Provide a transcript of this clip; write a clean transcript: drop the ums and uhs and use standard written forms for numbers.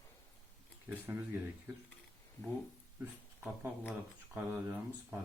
Kesmemiz gerekiyor. Bu üst kapak olarak çıkaracağımız parça.